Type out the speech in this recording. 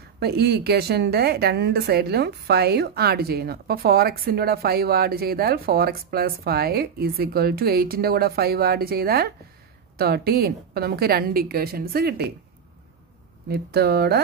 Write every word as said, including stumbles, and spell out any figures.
അപ്പോൾ ഈ ഇക്വേഷൻ്റെ രണ്ട് സൈഡിലും ഫൈവ് ആഡ് ചെയ്യുന്നു. അപ്പോൾ ഫോർ എക്സിൻ്റെ കൂടെ ഫൈവ് ആഡ് ചെയ്താൽ four x plus five is equal to എയ്റ്റിൻ്റെ കൂടെ ഫൈവ് ആഡ് ചെയ്താൽ തേർട്ടീൻ. അപ്പോൾ നമുക്ക് രണ്ട് ഇക്വേഷൻസ് കിട്ടി. ഇനി തേർഡ്.